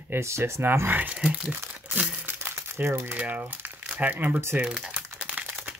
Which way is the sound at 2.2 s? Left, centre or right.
Right.